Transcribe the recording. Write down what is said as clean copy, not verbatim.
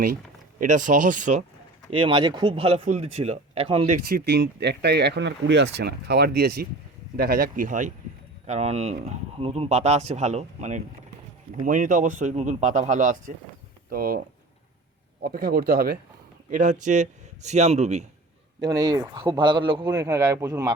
নেই। এটা সহস্র, এ মাঝে খুব ভালো ফুল দিচ্ছিল, এখন দেখছি একটাই, এখন আর কুড়ি আসছে না। খাবার দিয়েছি, দেখা যাক কী হয়, কারণ নতুন পাতা আসছে ভালো, মানে ঘুমোয়নি তো অবশ্যই, নতুন পাতা ভালো আসছে, তো অপেক্ষা করতে হবে। এটা হচ্ছে সিয়াম রুবি। দেখুন, এই খুব ভালো করে লক্ষ্য করুন, এখানে গায়ে প্রচুর।